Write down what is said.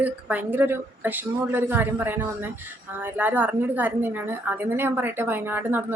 ഭയങ്കര ഒരു വിഷമമുള്ളൊരു കാര്യം പറയാനാണ് വന്നത്. എല്ലാവരും അറിഞ്ഞൊരു കാര്യം തന്നെയാണ്. ആദ്യം തന്നെ ഞാൻ പറയട്ടെ, വയനാട് നടന്ന.